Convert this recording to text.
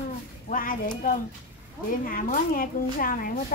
Qua ai điện cưng? Chị Hà mới nghe cưng sau này mới.